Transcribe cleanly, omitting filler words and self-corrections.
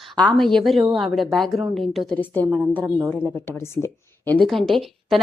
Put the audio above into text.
ఆమె ఎవరో, ఆవిడ బ్యాక్గ్రౌండ్ ఏంటో తెలిస్తే మనందరం నోరెళ్లబెట్టవలసిందే. ఎందుకంటే తన